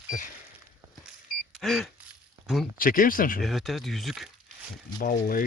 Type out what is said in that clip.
Bunu çeker misin şunu? Evet, evet, yüzük. Vallahi.